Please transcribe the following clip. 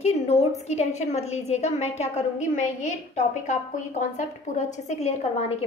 देखिए नोट्स की टेंशन मत लीजिएगा, मैं क्या करूँगी, मैं ये टॉपिक आपको ये कॉन्सेप्ट पूरा अच्छे से क्लियर करवाने के।